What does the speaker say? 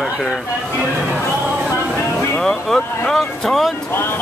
Back there. Oh, look, oh, taunt.